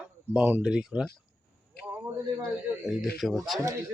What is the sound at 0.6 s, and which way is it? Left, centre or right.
Speech, centre.